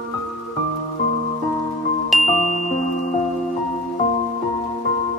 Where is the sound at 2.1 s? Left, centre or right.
Centre.